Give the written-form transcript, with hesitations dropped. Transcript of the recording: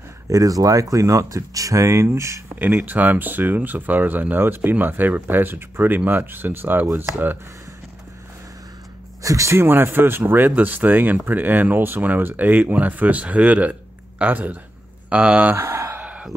It is likely not to change anytime soon, so far as I know. It's been my favorite passage pretty much since I was 16 when I first read this thing, and also when I was 8 when I first heard it uttered.